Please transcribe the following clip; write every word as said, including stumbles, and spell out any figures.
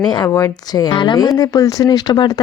Avoid చేయాలి. చాలా మంది పులుసుని ఇష్టపడతారు.